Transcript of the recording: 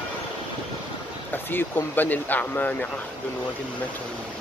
أفيكم بني الأعمام عهد وذمة.